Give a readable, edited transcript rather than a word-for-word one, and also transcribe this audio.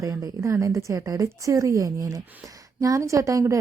പറയണ്ടേ. ഇതാണ് എന്റെ ചേട്ടായിയുടെ ചെറിയ അനിയന്. ഞാനും ചേട്ടായും കൂടെ.